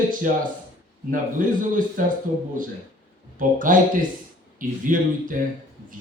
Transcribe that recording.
Час, наблизилось Царство Боже. Покайтесь і віруйте в